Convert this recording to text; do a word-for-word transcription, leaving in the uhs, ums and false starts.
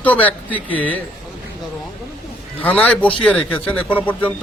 ব্যক্তিকে থানায় বসিয়ে রেখেছেন, এখনো পর্যন্ত।